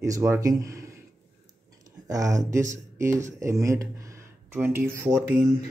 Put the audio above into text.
Is working. This is a mid 2014.